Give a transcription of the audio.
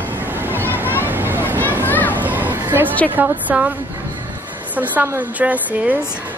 Let's check out some summer dresses.